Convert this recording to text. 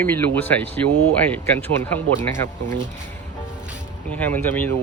มีรูใส่คิ้วไอ้กันชนข้างบนนะครับ ตรงนี้ นี่ฮะมันจะมีรู